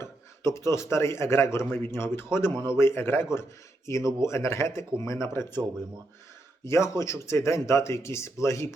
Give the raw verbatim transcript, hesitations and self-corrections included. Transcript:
Тобто старий егрегор, ми від нього відходимо, новий егрегор і нову енергетику ми напрацьовуємо. Я хочу в цей день дати якісь благі.